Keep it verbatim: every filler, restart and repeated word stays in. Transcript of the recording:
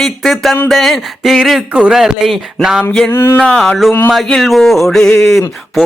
தந்த திருக்குறளை நாம் எந்நாளும் மகிழ்வோடு.